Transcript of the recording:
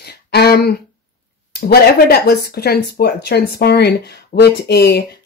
Whatever that was transpiring with a